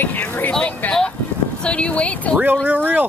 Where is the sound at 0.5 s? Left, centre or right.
Centre.